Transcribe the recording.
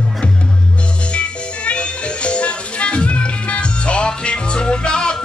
Talking to the